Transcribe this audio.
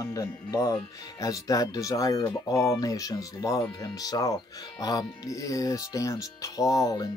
Love as that desire of all nations, love himself, stands tall in